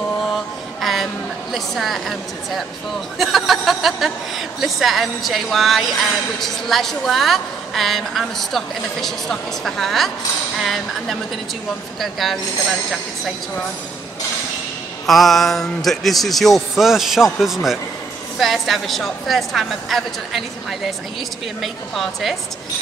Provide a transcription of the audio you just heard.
Lissa, didn't say that before. Lissa MJY, which is leisurewear. I'm an official stockist for her. And then we're going to do one for Gogari with the leather jackets later on. And this is your first shop, isn't it? First ever shop, first time I've ever done anything like this. I used to be a makeup artist.